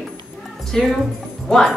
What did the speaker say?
2, 1.